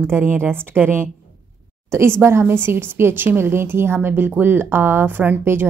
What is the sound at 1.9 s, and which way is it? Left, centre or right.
Speech, right.